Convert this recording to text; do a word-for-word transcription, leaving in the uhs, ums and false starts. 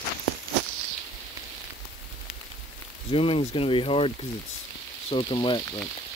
Zooming's gonna be hard because it's soaking wet, but.